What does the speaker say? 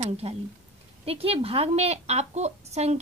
संख्या ली। देखिए भाग में आपको संख्या।